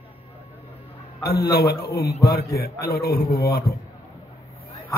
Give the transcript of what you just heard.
Allah waɗa on barke, Allah waɗa on hugo wato.